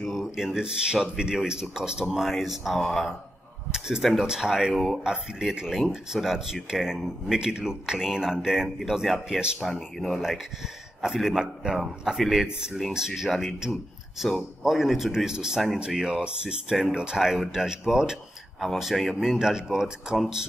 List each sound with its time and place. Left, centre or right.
0.2 s speech: centre
2.8 s speech: centre
3.7 s speech: centre
4.7 s speech: centre
5.0 s speech: centre
11.0 s speech: centre
13.3 s speech: centre